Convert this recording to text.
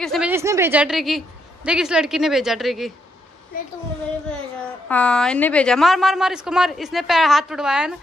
किसने भेजा? इसने भेजा ट्रिकी। देख इस लड़की ने भेजा ट्रिकी। नहीं, तुमने भेजा। हाँ इनने भेजा। मार मार मार इसको मार, इसने पैर हाथ तुड़वाया ना।